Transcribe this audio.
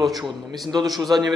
Čudno. Mislim, doduše u zadnje